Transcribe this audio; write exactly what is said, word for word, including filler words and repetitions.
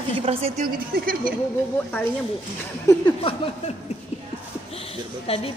Vicky Prasetyo gitu. Bu, bu, bu, bu, talinya bu. Tadi.